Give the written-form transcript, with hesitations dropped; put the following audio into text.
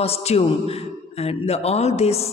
Costume and all this.